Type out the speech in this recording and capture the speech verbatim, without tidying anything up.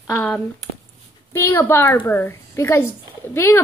Um, being a barber, because being a